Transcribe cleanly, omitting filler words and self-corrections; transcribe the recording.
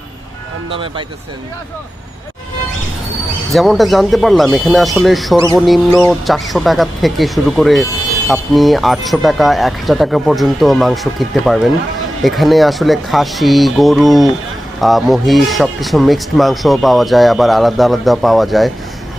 কম দামে পাইতেছেন। যেমনটা জানতে পারলাম, এখানে আসলে সর্বনিম্ন 400 টাকা থেকে শুরু করে আপনি 800 টাকা, 1000 টাকা পর্যন্ত মাংস কিনতে পারবেন। এখানে আসলে খাসি, গরু, মহিষ সব কিছু মিক্সড মাংস পাওয়া যায়, আবার আলাদা আলাদা পাওয়া যায়।